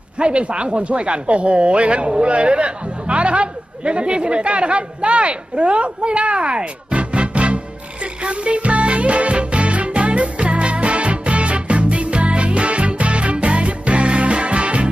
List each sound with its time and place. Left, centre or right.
0.2 s speech: right
8.0 s music: right